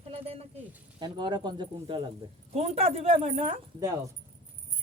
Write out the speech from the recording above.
ফেলে দেয় নাকি? কেন ওরা কোন যে কোনটা লাগবে? কোনটা দিবে ময়না? দাও।